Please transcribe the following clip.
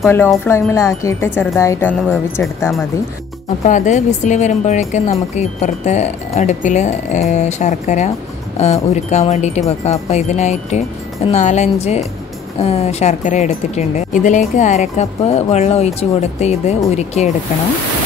അപ്പോൾ ലോ ഫ്ലെയിമിലാക്കിയിട്ട് ചെറുതായിട്ടൊന്ന് വേവിച്ചെടുത്താൽ മതി. അപ്പോൾ അത് വിസിൽ വരുമ്പോഴേക്കും നമുക്ക് ഇപ്പുറത്തെ അടുപ്പിൽ ശർക്കര ഉരുക്കാൻ വേണ്ടിയിട്ട് വെക്കാം. അപ്പോൾ ഇതിനായിട്ട് 4-5 ശർക്കര എടുത്തിട്ടുണ്ട്. ഇതിലേക്ക് അരക്കപ്പ് വെള്ളം ഒഴിച്ച് കൊടുത്ത് ഇത് ഉരുക്കിയെടുക്കണം.